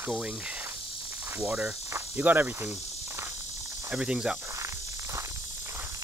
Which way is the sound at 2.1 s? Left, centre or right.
Right.